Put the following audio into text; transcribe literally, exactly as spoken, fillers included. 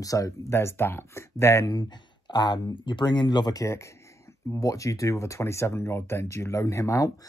So there's that. Then um, you bring in Lovekic. What do you do with a twenty-seven-year-old then? Do you loan him out?